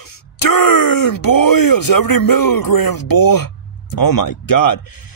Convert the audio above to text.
Damn, boy, 70 milligrams, boy. Oh my god.